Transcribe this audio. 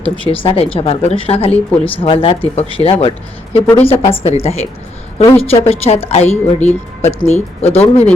उत्तम शिरसाट यांच्या मार्गदर्शनाखाली पोलीस हवालदार दीपक शिलावट हे पुढील तपास करीत आहेत. रोहितच्या पश्चात आई, वडील, पत्नी व 2 महिन्यांची.